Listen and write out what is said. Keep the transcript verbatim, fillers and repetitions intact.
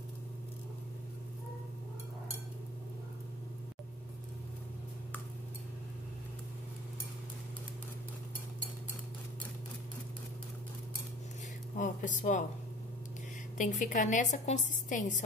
Ó, pessoal, tem que ficar nessa consistência.